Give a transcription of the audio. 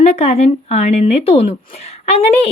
സാധാരണക്കാരൻ ആണെന്നേ തോന്നും. അങ്ങനെ.